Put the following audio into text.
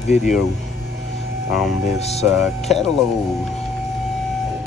Video on this catalog.